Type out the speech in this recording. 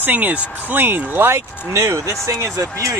This thing is clean like new. This thing is a beauty.